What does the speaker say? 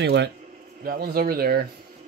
Anyway, that one's over there.